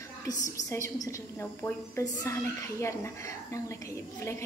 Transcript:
बिसि फिसाय संसार जानायाव बयबो जालायखायो आरोना, नांलायखायो बुलायखायो।